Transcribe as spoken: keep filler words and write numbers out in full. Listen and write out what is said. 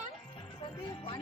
Sandeep.